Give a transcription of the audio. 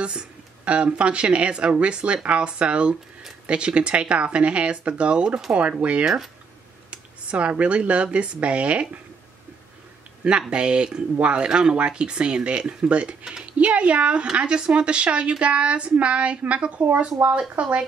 Function as a wristlet also that you can take off, and it has the gold hardware. So I really love this bag. Not bag, wallet. I don't know why I keep saying that. But yeah, y'all, I just want to show you guys my Michael Kors wallet collection.